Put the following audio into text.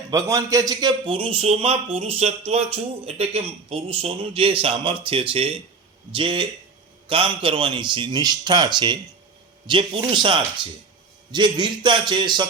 ભગવાન કહે છે કે પુરુષોમાં પુરુષત્વ છું, એટલે કે પુરુષોનું જે સામર્થ્ય છે, જે કામ કરવાની નિષ્ઠા છે, જે પુરુષાર્થ છે, જે વીરતા છે.